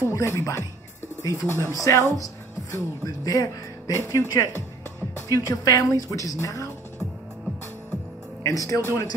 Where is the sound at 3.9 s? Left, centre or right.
Left.